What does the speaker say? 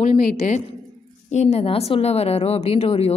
Soulmate என்னதான் சொல்ல வராரோ அப்படின்ற ஒரு.